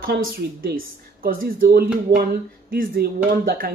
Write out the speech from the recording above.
Comes with this, because this is the only one, this is the one that can.